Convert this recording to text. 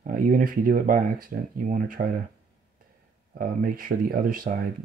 Even if you do it by accident, you want to try to make sure the other side